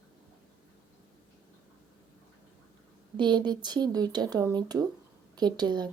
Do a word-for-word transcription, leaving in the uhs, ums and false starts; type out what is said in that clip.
দিয়ে দিচ্ছি দুইটা টমেটো কেটে রাখা।